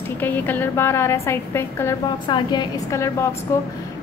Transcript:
ठीक है, ये कलर बार आ रहा है साइड पे, कलर बॉक्स आ गया है। इस कलर बॉक्स को